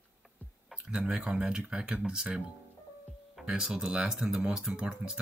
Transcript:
Then make on magic packet disable. Okay, so the last and the most important step.